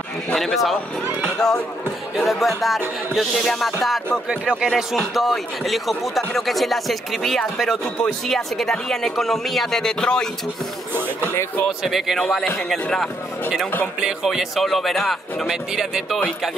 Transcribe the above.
¿Quién empezaba? Yo le voy a dar, yo te voy a matar porque creo que eres un toy. El hijo puta creo que se las escribías, pero tu poesía se quedaría en economía de Detroit. Desde lejos se ve que no vales en el rap. Tiene un complejo y eso lo verás. No me tires de todo y que a